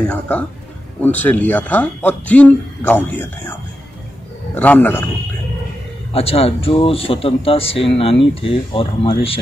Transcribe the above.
यहाँ का, उनसे लिया था और 3 गांव लिए थे यहाँ पे रामनगर रोड पे। अच्छा, जो स्वतंत्रता सेनानी थे और हमारे।